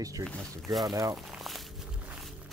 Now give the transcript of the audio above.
Streak must have dried out.